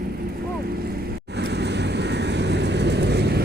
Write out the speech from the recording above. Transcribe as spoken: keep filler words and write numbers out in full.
Oh.